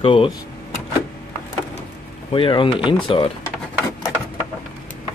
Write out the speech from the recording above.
Because we are on the inside.